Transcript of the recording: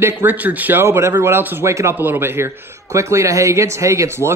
Nick Richards show, but everyone else is waking up a little bit here. Quickly to Hagans. Hagans looks.